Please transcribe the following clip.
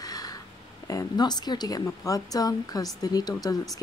Not scared to get my blood done because the needle doesn't scare.